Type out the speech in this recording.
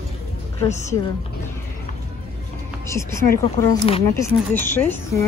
Красиво. Сейчас посмотрю, какой размер. Написано здесь 6, но